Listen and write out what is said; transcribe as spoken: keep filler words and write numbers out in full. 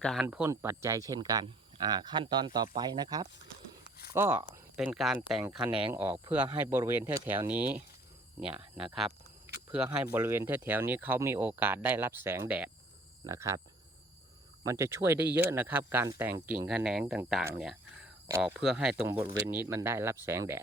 การพ่นปัจจัยเช่นกันขั้นตอนต่อไปนะครับ ก็เป็นการแต่งแขนงออกเพื่อให้บริเวณแถวๆนี้ เนี่ยนะครับเพื่อให้บริเวณแถวๆนี้เขามีโอกาสได้รับแสงแดด นะครับ มันจะช่วยได้เยอะนะครับการแต่งกิ่งแขนงต่างๆเนี่ยออกเพื่อให้ตรงบริเวณนี้มันได้รับแสงแดด